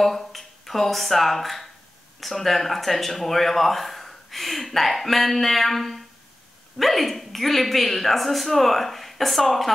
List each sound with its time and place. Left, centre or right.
0.0 s speech: centre